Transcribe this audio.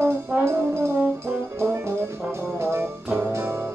(no speech)